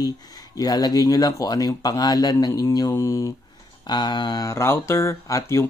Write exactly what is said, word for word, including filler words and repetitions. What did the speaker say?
Ilalagay nyo lang kung ano yung pangalan ng inyong uh, router at yung